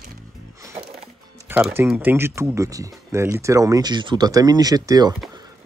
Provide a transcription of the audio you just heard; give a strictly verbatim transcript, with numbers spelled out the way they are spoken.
Cara, tem, tem de tudo aqui, né? Literalmente de tudo. Até Mini G T, ó.